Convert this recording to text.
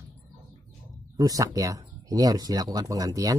rusak ya. Ini harus dilakukan penggantian.